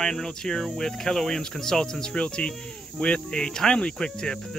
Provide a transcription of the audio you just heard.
Ryan Reynolds here with Keller Williams Consultants Realty with a timely quick tip.